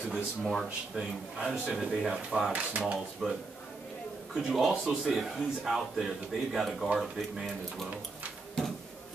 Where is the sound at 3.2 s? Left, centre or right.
Centre.